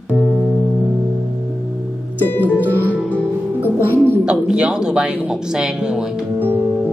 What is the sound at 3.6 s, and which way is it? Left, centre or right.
Speech, right.